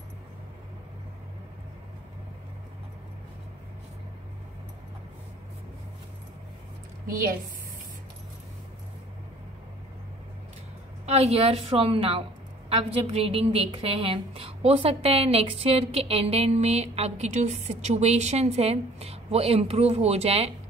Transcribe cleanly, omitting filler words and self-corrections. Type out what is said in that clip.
Yes, a year from now. आप जब reading देख रहे हैं, हो सकता है नेक्स्ट ईयर के एंड में आपकी जो सिचुएशंस है वो इम्प्रूव हो जाए।